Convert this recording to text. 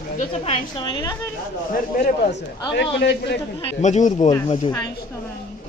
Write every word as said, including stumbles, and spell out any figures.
दो تا پنج تومانی نداری؟ मेरे पास है। एक मिनट एक मिनट। मौजूद बोल मौजूद। پنج تومانی.